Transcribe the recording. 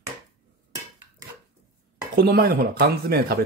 この前のほら、缶詰食べ